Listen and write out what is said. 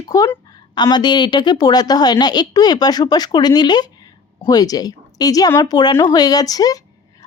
এখন আমাদের এটাকে পোড়াতে হয় না, একটু এপাশ ওপাশ করে নিলে হয়ে যায়। এই যে আমার পোড়ানো হয়ে গেছে।